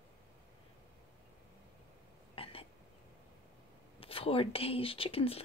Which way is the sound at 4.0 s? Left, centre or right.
Left.